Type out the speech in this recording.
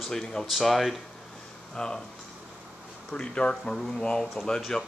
Leading outside. Pretty dark maroon wall with a ledge up.